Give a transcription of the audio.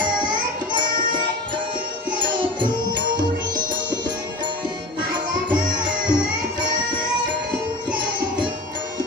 तुझे.